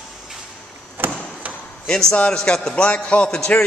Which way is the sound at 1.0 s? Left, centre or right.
Right.